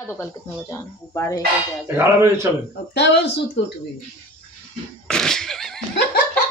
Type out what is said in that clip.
तो कल कितने बजे आना? 12-1 बजे। 11 बजे चलेंगे। अब कै बजे सुत के उठबी?